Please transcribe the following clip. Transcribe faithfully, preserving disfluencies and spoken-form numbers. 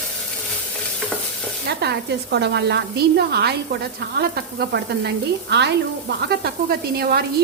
ఇలా తయారు చేసుకోవడం వల్ల దీనిలో ఆయిల్ కూడా చాలా తక్కువగా పడుతుందండి. ఆయిల్ బాగా తక్కువగా తినేవారు ఈ.